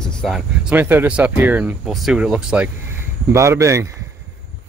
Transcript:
It's done. So let me throw this up here and we'll see what it looks like. Bada bing.